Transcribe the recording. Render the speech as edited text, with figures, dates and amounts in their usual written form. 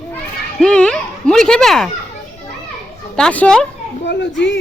মুড়ি খেবা? তাসো। বলো জি।